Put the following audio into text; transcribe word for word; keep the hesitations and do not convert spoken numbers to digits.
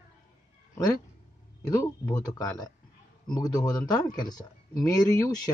ಅಂದರೆ ಇದು ಭೂತಕಾಲ, ಮುಗಿದು ಹೋದಂಥ ಕೆಲಸ. ಮೇರಿಯು.